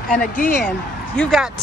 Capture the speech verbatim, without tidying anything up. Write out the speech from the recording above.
And again, you've got